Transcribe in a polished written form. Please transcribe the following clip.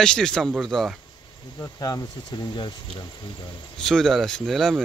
Nə işləyirsən burada? Burada təmirçi çilingər işləyirəm su idarəsində. Su idarəsində, eləmi?